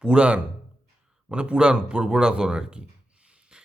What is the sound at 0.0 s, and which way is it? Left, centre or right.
Speech, right.